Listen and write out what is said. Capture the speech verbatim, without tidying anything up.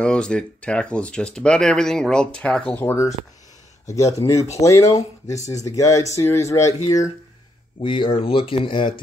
Knows that tackle is just about everything. We're all tackle hoarders. I got the new Plano. This is the guide series right here. We are looking at